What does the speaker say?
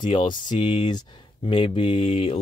DLCs, maybe